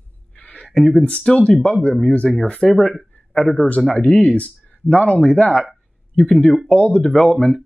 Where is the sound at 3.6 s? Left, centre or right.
Left.